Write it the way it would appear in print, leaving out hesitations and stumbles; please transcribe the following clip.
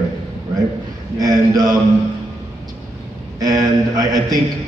Right? Yeah. And I think